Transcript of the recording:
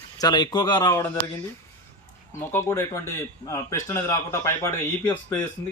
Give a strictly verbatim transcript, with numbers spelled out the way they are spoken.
చాలా ఎక్కువగా రావడం జరిగింది. మొక్క కూడా ఎటువంటి పెస్ట్ అనేది రాకుండా పైపాటుగా ఈపీఎఫ్ స్ప్రే చేస్తుంది.